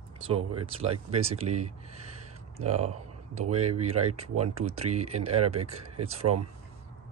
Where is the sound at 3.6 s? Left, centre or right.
Right.